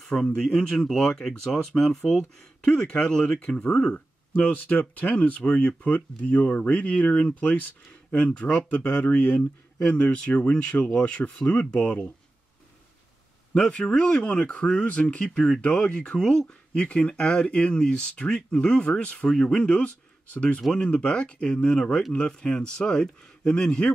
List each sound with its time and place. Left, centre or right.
0.0 s speech: centre; by 9.4 s left
10.0 s speech: left
13.6 s speech: centre
19.2 s speech: centre
19.5 s speech: left